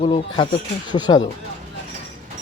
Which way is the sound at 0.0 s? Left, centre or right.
Left.